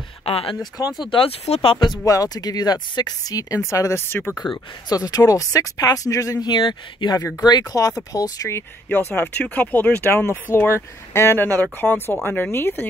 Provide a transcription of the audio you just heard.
And this console does flip up as well to give you that 6 seat inside of the SuperCrew. So it's a total of 6 passengers in here. You have your gray cloth upholstery. You also have 2 cup holders down the floor and another console underneath. And you